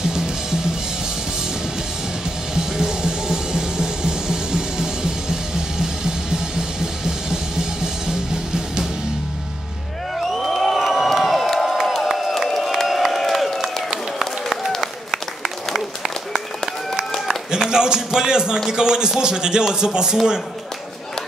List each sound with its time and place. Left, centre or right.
2.5 s music: centre
10.1 s crowd: centre
14.2 s applause: centre
17.6 s music: centre
18.7 s speech: centre